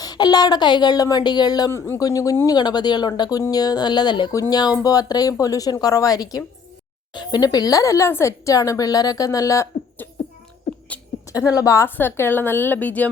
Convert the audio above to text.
എല്ലാവരുടെ കൈകളിലും വണ്ടികളിലും കുഞ്ഞു കുഞ്ഞു ഗണപതികളുണ്ട്. കുഞ്ഞ് നല്ലതല്ലേ, കുഞ്ഞാവുമ്പോൾ അത്രയും പൊല്യൂഷൻ കുറവായിരിക്കും. പിന്നെ പിള്ളേരെല്ലാം സെറ്റാണ്. പിള്ളേരൊക്കെ നല്ല എന്നുള്ള ബാസൊക്കെയുള്ള നല്ല BGM.